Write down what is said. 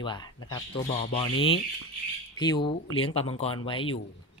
ดีกว่านะครับ ตัวบ่อนี้ พี่เลี้ยงปลามังกรไว้อยู่